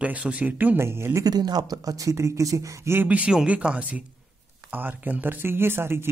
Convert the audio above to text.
तो एसोसिएटिव नहीं है। लिख देना आप अच्छी तरीके से। ये ABC होंगे कहां से, आर के अंदर से। ये सारी चीजें।